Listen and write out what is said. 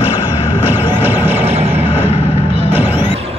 (no speech)